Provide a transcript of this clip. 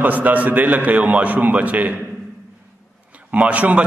نفس داسې دی لکه یو ماشوم بچی. ماشوم.